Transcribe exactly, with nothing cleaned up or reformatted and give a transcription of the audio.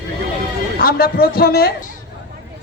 আমরা প্রথমে।